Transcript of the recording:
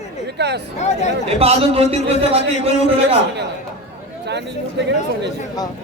विकास. हे पहा, अजून दोन तीन गोष्ट बाकी आहे, कोणी उठू नका. चांदीची मूर्ती घे ना सोन्याची.